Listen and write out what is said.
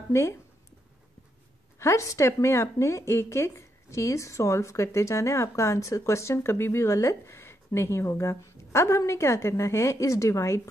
आपने हर स्टेप में आपने एक एक चीज़ सॉल्व करते जाना है, आपका आंसर क्वेश्चन कभी भी गलत नहीं होगा। अब हमने क्या करना है, इस डिवाइड।